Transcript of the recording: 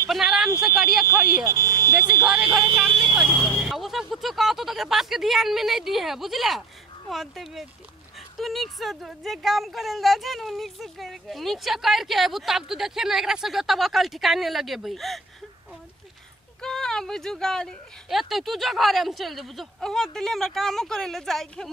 अपन आराम से करिए खइए, बेसी घरे घरे काम नहीं करिए। आ वो सब कुछो कहतो तो बात के ध्यान में नहीं दी है, बुझले? होते बेटी, तू नीक से जो, जे काम करल जाइ छै ने ओ नीक से कर के। नीक से कर के अबू तब तू देखिए ना एकरा सबके तब अकल ठिकाने लगेबै। कहाँ आबै छौ गाड़ी? एते तू जो घरे, हम चलि जेबू जो। होते ले, हमरा कामो करै ले जाइ के।